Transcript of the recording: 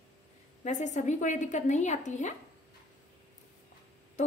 वैसे सभी को ये दिक्कत नहीं आती है। तो।